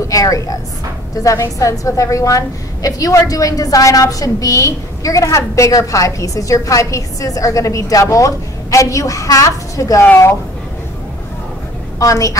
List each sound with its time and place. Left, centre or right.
0.1 s a woman's voice: left
12.0 s a woman's voice: left